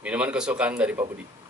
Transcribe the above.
Minuman kesukaan dari Pak Budi.